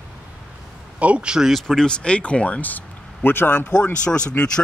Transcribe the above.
Oak trees produce acorns, which are an important source of nutrition.